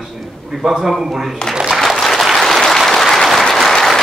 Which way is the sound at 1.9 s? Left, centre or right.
Centre.